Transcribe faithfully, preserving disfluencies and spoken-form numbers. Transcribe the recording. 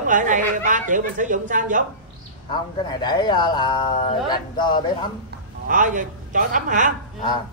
Lại này ba triệu mình sử dụng sao anh Dũng? Không, cái này để là dành cho bé Thắm. Thôi giờ cho Thắm hả? À.